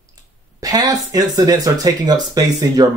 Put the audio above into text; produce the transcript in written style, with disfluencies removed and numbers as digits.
Past incidents are taking up space in your